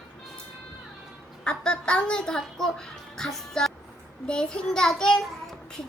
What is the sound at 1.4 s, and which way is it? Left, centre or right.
A child's voice, centre.